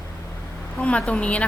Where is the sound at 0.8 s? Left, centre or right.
Centre.